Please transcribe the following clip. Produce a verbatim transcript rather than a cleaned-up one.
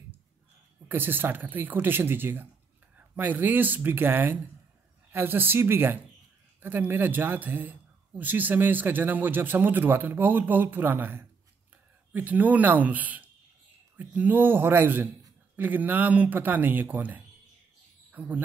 वो कैसे स्टार्ट करता है, ये कोटेशन दीजिएगा। My race began as the sea began, कहता है मेरा जात है उसी समय इसका जन्म हुआ जब समुद्र हुआ, तो बहुत बहुत पुराना है। With no nouns, with no horizon, लेकिन नाम पता नहीं है कौन है हमको।